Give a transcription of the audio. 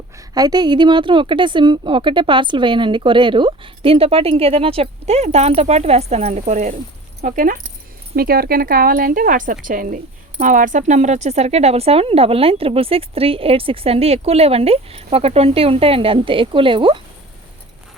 అయితే ఇది మాత్రం ఒకటే సిమ్, ఒకటే పార్సల్ వేయనండి కొరియరు. దీంతోపాటు ఇంకేదైనా చెప్తే దాంతోపాటు వేస్తానండి కొరియరు. ఓకేనా? మీకు ఎవరికైనా కావాలంటే వాట్సాప్ చేయండి. మా వాట్సాప్ నెంబర్ వచ్చేసరికి 7799666386 అండి. ఎక్కువ లేవండి, ఒక 20 ఉంటాయండి అంతే, ఎక్కువ లేవు.